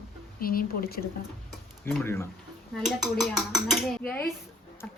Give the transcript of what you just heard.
ഇനിയും പൊടിച്ചെടുക്കണം. ഇനിയും പിടിക്കണം. നല്ല പൊടിയാണ് എന്നാലേ ഗൈസ്.